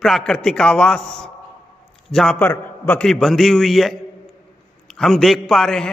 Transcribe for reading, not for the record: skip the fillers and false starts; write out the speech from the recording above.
प्राकृतिक आवास जहां पर बकरी बंधी हुई है, हम देख पा रहे हैं।